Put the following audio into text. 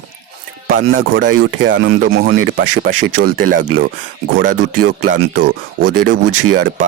পান্না ঘোড়ায় উঠে আনন্দমোহনের পাশে পাশে চলতে লাগলো। ঘোড়া দুটিও ক্লান্ত, ওদেরও বুঝি আর পা।